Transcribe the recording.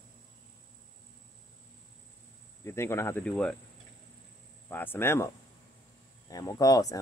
You're then going to have to do what? Buy some ammo. Ammo costs.